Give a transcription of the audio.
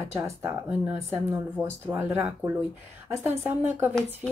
Aceasta în semnul vostru al racului. Asta înseamnă că veți fi